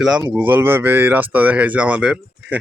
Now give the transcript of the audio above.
Google ম্যাপে এই রাস্তা দেখাইছে আমাদের।